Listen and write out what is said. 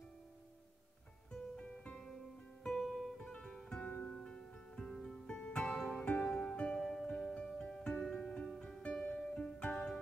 (no speech)